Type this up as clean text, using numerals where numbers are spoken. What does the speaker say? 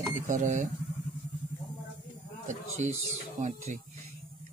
दिखा रहा है 25.3।